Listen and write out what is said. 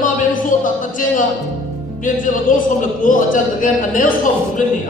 Ama bek suaktak tak ciang a, Piancil a gol 19 a ciang takin a neu 32